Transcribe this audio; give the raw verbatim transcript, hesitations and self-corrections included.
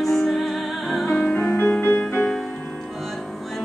But when